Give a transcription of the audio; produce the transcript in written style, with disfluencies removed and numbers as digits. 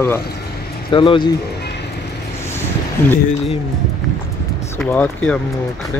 चलो जी, ये जी स्वात के हम खड़े।